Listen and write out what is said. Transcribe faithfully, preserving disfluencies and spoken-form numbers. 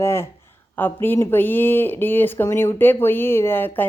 அப்படின்னு போய் டிவிஎஸ் கம்பெனியை விட்டே போய். க.